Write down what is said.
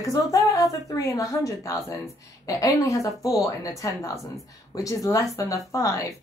Because although it has a 3 in the hundred thousands, it only has a 4 in the 10,000s, which is less than the 5.